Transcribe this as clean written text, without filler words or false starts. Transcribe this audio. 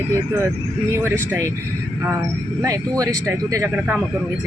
की मी वरिष्ठ आहे, नाही तू वरिष्ठ आहे, तू त्याच्याकडे कामं करून घेतले.